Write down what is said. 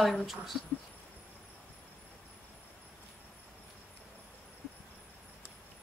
Hollywood.